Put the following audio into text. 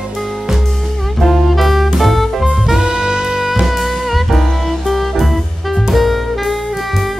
(no speech)